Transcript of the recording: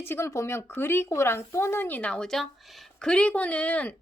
지금 보면 그리고랑 또는이 나오죠. 그리고는.